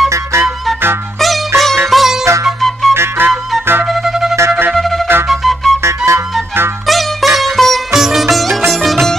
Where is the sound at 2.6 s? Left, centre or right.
Centre.